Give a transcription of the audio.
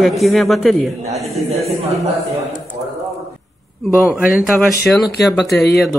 E aqui vem a bateria. Bom, a gente tava achando que a bateria do